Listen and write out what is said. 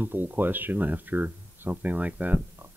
Simple question after something like that.